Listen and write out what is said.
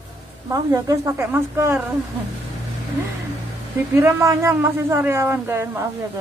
Maaf ya guys, pakai masker. Bibirnya monyong masih sariawan guys, maaf ya guys.